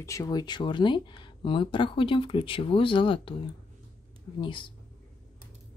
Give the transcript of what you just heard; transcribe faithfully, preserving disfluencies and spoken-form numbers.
Ключевой черный мы проходим в ключевую золотую вниз.